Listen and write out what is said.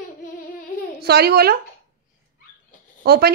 Sorry बोलो। Open.